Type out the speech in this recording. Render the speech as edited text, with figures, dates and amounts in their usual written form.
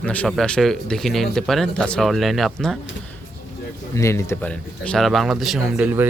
আপনার শপে আসে দেখে নিয়ে নিতে পারেন, তাছাড়া অনলাইনে আপনার নিয়ে নিতে পারেন। সারা বাংলাদেশে হোম ডেলিভারি।